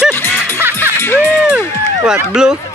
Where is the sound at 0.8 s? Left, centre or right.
Left.